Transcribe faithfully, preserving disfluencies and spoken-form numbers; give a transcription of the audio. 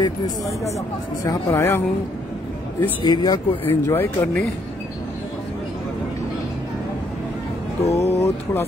यहाँ पर आया हूँ इस एरिया को एंजॉय करने, तो थोड़ा।